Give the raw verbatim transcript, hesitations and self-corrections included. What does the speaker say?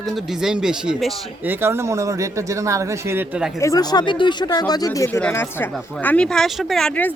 কিন্তু ডিজাইন বেশি। বেশি। এই কারণে মনে করেন রেটটা যেটা না রাখলে সেই রেটটা রাখে। এগুলো সবই দুইশো টাকা গজে দিয়ে দিলেন। আচ্ছা, আমি ভাইয়ের শপের অ্যাড্রেস।